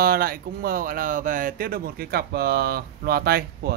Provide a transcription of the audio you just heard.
Lại cũng gọi là về tiếp được một cái cặp loa tay của.